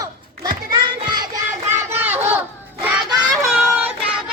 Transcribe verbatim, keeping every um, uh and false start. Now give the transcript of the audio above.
मतदान राजा जागा हो, जागा हो, जागा.